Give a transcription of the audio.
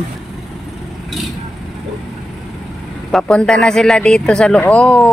Papunta na sila dito sa loob.